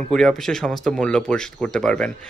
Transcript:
Courier অফিসে সমস্ত মূল্য পরিশোধ করতে পারবেন।